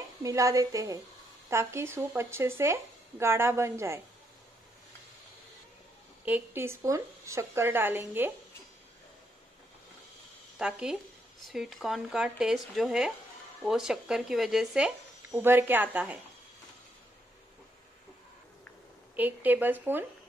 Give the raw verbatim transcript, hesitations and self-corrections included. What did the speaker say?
मिला देते हैं ताकि सूप अच्छे से गाढ़ा बन जाए। एक टीस्पून शक्कर डालेंगे ताकि स्वीट कॉर्न का टेस्ट जो है वो शक्कर की वजह से उभर के आता है। एक टेबलस्पून।